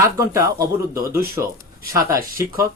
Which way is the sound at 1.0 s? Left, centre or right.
Right.